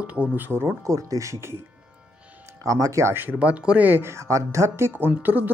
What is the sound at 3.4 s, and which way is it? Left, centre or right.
Speech, centre.